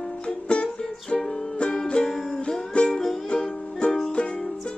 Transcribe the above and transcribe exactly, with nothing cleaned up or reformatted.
Can make it through without a wave her hands.